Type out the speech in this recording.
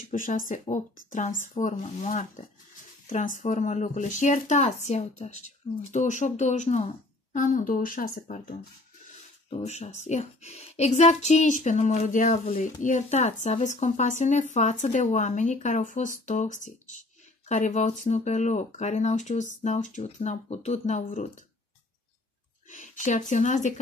Cu 6, 8, transformă, moarte, transformă lucrurile. Și iertați, ia uitați ce frumos, 28, 29, a, nu, 26, pardon, 26, ia. Exact 15 numărul diavolului, iertați, aveți compasiune față de oamenii care au fost toxici, care v-au ținut pe loc, care n-au știut, n-au putut, n-au vrut. Și acționați de